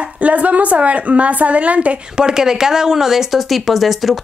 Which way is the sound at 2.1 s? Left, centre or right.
Centre.